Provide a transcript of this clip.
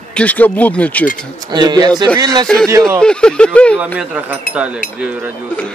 Кишка блудничает. Я цивильно все делал. В 3 километрах от Талия, где я родился.